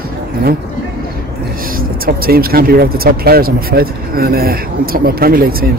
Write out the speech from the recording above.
You know, the top teams can't be without the top players, I'm afraid. And I'm talking about Premier League teams.